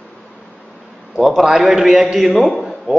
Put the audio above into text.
Copper ആരുമായിട്ട് react ചെയ്യുന്നു?